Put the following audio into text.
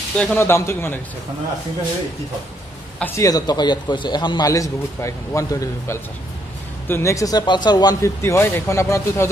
তো এইখনৰ দামটো কিমান আহিছে? এইখনৰ আস্কিং 80,000। 80,000 টকা ইয়াত কৈছে। এখন মাইলেজ বহুত পায় এইখন 125 পালচাৰ। তো নেক্সট আছে পালচাৰ 150 হয়। এইখন আপোনাৰ টু।